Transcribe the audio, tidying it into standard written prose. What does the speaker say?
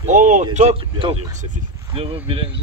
Oo, tok tok. Yok, sefil. Diyor bu birinci.